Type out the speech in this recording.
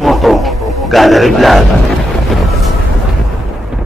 Moto Gallery Vlog.